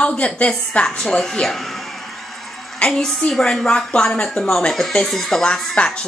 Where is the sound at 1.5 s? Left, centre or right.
Centre.